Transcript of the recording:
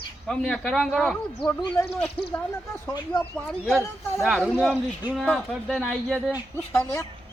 અમને કરવાનું કરો. તારું ભોડું લઈને અહીંથી જા ને તો સોડિયો પાડી દે ને તારા. દારૂ ને આમ લીધું ને ફટ દઈને આવી ગયા તે. તું સાલ્યા.